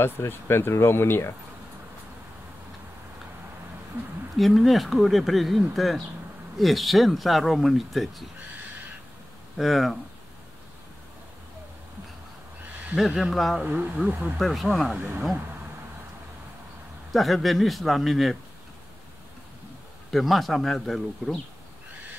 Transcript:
Și pentru România. Eminescu reprezintă esența românității. Mergem la lucruri personale, nu? Dacă veniți la mine pe masa mea de lucru,